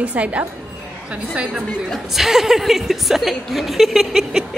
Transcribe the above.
Side up? Sunny side up. Sunny side.